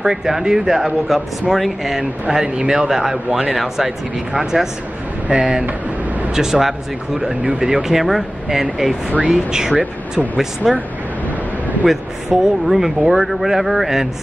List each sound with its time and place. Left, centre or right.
0.0 s a man's voice: centre
2.3 s speech: centre
6.3 s speech: centre
7.4 s speech: right
7.7 s speech: centre
11.8 s a man's voice: centre
12.3 s speech: right
12.6 s a man's voice: centre